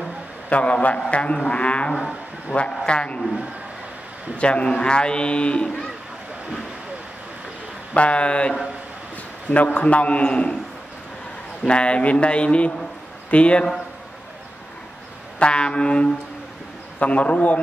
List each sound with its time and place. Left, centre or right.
0.0 s a sound: left
1.1 s a man's voice: left
2.9 s a man's voice: left
4.4 s a man's voice: left
7.9 s a man's voice: left
11.6 s a man's voice: left
15.3 s a man's voice: left